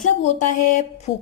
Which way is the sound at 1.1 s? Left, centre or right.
Left.